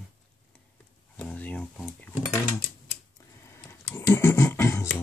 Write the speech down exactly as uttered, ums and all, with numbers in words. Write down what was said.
Разъем по.